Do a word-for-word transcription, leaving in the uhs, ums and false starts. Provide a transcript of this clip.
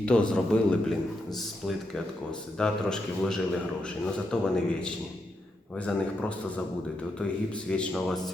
І то зробили, блін, з плитки откоси. Да, трошки вложили грошей, але зато вони вічні. Ви за них просто забудете. Отой гіпс вічно у вас.